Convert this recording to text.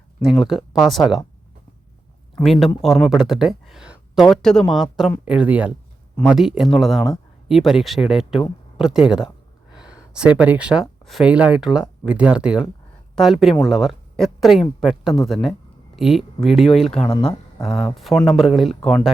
നിങ്ങൾക്ക് പാസ്സാകാം. വീണ്ടും ഓർമ്മപ്പെടുത്തട്ടെ, തോറ്റത് മാത്രം എഴുതിയാൽ മതി എന്നുള്ളതാണ് ഈ പരീക്ഷയുടെ ഏറ്റവും പ്രത്യേകത. സേ പരീക്ഷ ഫെയിലായിട്ടുള്ള വിദ്യാർത്ഥികൾ, താല്പര്യമുള്ളവർ എത്രയും പെട്ടെന്ന് തന്നെ ഈ വീഡിയോയിൽ കാണുന്ന ഫോൺ നമ്പറുകളിൽ കോൺടാക്ട്.